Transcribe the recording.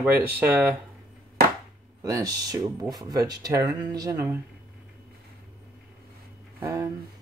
It's I think it's suitable for vegetarians anyway.